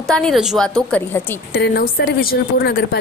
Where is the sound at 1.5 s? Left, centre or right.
Left.